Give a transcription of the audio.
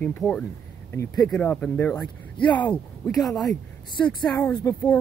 Important. And you pick it up and they're like, yo, we got like 6 hours before